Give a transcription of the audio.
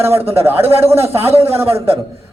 కనబడుతుంటారు, అడుగు అడుగున సాధువులు కనబడుతుంటారు.